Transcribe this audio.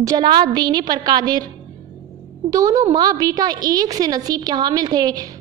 जला देने पर कादिर। दोनों माँ बेटा एक से नसीब के हामिल थे।